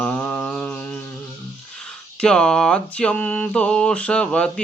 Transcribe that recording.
త్యాజ్యం దోషవతి.